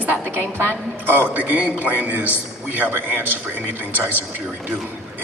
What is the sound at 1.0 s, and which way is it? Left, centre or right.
A man's voice, right.